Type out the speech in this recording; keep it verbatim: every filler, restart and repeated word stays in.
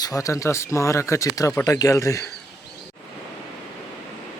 ಸ್ವಾತಂತ್ರ್ಯ ಸ್ಮಾರಕ ಚಿತ್ರಪಟ ಗ್ಯಾಲರಿ.